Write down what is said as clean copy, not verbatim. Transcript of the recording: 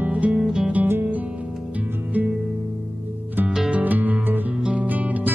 (no speech)